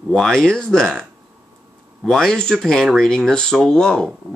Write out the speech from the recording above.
Why is that? Why is Japan rating this so low?